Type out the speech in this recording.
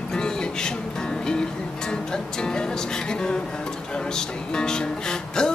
Creation, though he lived in plenty years, he murmured at her station. Though